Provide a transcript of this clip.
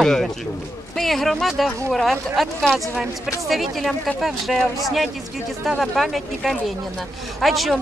Мы, громада города, отказываем представителям КП ВЖЭО в снятии с пьедестала памятника Ленина. О чем?